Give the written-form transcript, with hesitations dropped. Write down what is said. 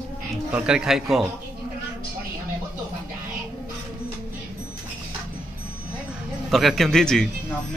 ତରକାରୀ ଖାଇ କହ, ତରକାରୀ କେମିତି ହେଇଛି?